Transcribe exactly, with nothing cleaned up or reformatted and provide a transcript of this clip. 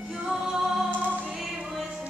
You'll be with